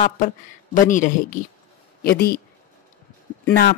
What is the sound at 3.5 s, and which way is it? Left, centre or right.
Speech, left.